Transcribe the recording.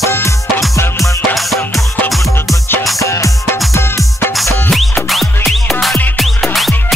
ముద్ద మందారం మోజు పుట్టుకొచ్చాక. పాలు ఇవ్వాలి కుర్రాడి.